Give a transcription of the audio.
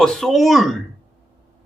소울.